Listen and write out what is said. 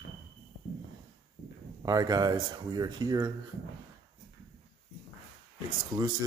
All right, guys, we are here. Exclusive.